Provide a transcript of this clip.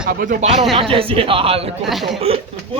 આ બધો બારો નાખે છે આ લોકો.